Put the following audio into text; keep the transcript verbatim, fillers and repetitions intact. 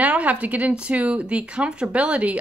Now I have to get into the comfortability.